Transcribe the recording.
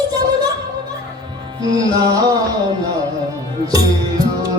যাব না। না না, যেও।